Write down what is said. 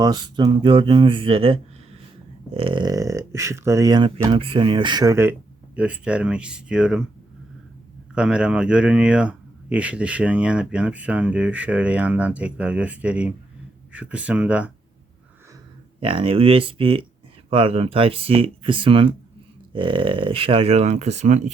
Bastım. Gördüğünüz üzere ışıkları yanıp yanıp sönüyor. Şöyle göstermek istiyorum. Kamerama görünüyor. Yeşil ışığın yanıp yanıp söndüğü. Şöyle yandan tekrar göstereyim. Şu kısımda yani USB, pardon, Type-C kısmın şarj olan kısmın.